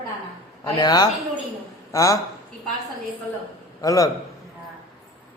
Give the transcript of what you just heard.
અને આ? ટીંડોળીનું. આ? ઈ પાર્સલ એક અલગ. અલગ. હા.